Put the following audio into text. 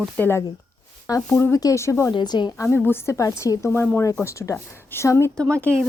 করতে লাগে। আর পূরবীকে এসে বলে যে আমি বুঝতে পারছি তোমার মনের কষ্টটা, স্বামী তোমাকে।